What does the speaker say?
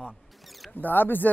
இந்த ஆபீசர்.